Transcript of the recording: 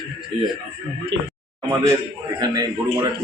এই আর কি। আমাদের এখানে গরুমারা।